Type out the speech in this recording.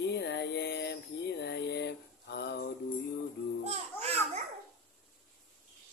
Here I am, here I am, how do you do?